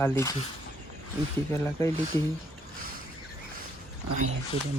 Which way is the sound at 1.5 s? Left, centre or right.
Centre.